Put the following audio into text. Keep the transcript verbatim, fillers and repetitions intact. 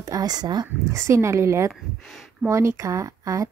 Pag-asa, sina Lilet, Monica at